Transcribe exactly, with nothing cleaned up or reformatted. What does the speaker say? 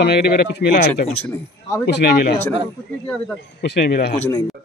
सामग्री वगैरह कुछ मिला है अभी तक? कुछ नहीं। कुछ नहीं मिला। कुछ नहीं। कुछ नहीं मिला है। कुछ नहीं।